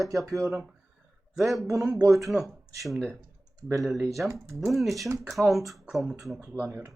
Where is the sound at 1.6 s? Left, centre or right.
Right.